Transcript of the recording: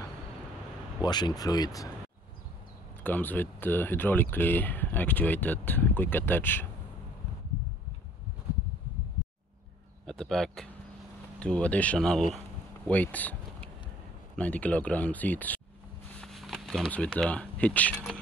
Washing fluid. It comes with hydraulically actuated quick attach. At the back, two additional weights, 90 kilograms each. Comes with a hitch.